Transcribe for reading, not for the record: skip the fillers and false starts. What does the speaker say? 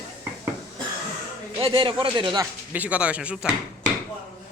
এ দে রে, পরে দে রে, যা, বেশি কথা হয়েছে, চুপ থাক।